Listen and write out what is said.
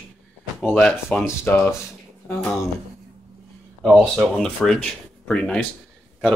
All that fun stuff. Also on the fridge, pretty nice. Got a